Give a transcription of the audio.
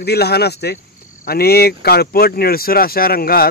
अगदी लहान असते आणि काळपट निळसर अशा रंगात.